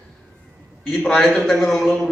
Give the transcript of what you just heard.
ഈ പ്രായത്തിൽ തന്നെ നമ്മൾ.